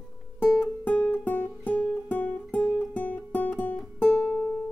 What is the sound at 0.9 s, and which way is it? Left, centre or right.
Music, left.